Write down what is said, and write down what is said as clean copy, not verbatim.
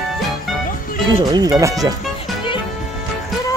イリュージョンの意味がないじゃん。